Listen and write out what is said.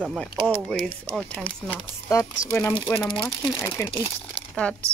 Are my always all-time snacks that when I'm working I can eat that.